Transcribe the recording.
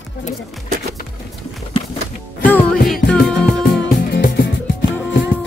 तू ही तू.